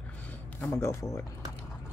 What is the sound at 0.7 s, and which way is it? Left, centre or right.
Speech, left.